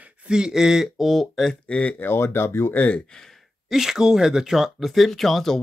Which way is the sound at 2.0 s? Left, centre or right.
Left.